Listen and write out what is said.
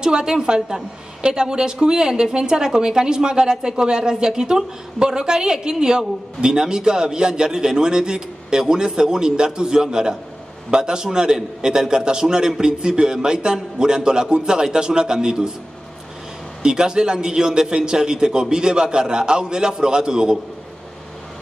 Baten faltan, eta gure eskubideen defentsarako mekanismoak garatzeko beharraz jakitun, borrokari ekin diogu. Dinamika abian jarri genuenetik egunez egun indartuz joan gara. Batasunaren eta elkartasunaren printzipioen baitan gure antolakuntza gaitasunak handituz. Ikasle langileon defentsa egiteko bide bakarra hau dela frogatu dugu.